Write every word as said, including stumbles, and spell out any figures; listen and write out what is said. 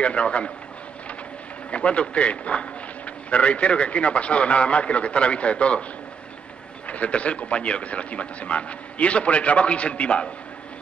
Sigan trabajando. En cuanto a usted, le reitero que aquí no ha pasado nada más que lo que está a la vista de todos. Es el tercer compañero que se lastima esta semana. Y eso es por el trabajo incentivado.